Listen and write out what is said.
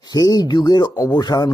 সেই যুগের অবসান।